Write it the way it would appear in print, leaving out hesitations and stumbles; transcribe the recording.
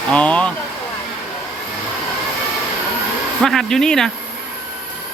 อ๋อ มาหัดอยู่นี่นะ